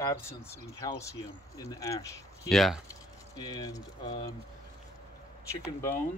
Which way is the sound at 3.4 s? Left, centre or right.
Centre.